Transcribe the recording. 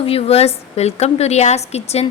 Viewers, welcome to Riyas kitchen.